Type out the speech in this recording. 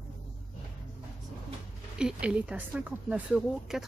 Et elle est à 59,99 €.